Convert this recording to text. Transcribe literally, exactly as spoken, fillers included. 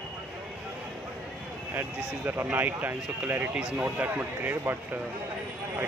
And this is the night time, so clarity is not that much great, but uh, I